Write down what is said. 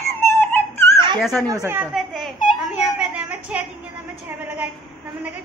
कैसा नहीं हो सकता? हम यहाँ पे थे, हमें 6 दिन हमें 6 पे लगाए, हमने।